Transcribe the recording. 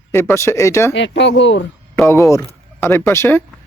এই পাশে এইটা? টগর। টগর। আর এই পাশে?